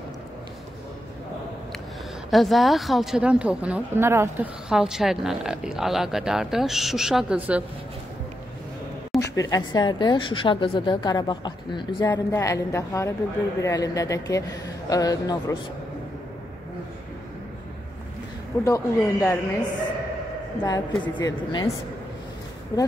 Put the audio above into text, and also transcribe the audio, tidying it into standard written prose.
Və xalçadan toxunub. Bunlar artıq xalça ilə əlaqədardır. Şuşa qızı bir əsərdir. Şuşa qızıdır. Qarabağ atının üzərində, əlində harı bülbül, bir əlində də ki Novruz. Burada ulu öndərimiz və prezidentimiz. Burada